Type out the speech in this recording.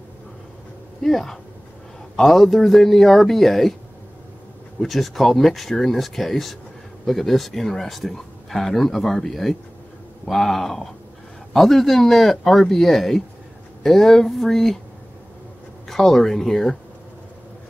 Yeah. Other than the RBA, which is called mixture in this case. Look at this interesting pattern of RBA. Wow. Other than that RBA, every color in here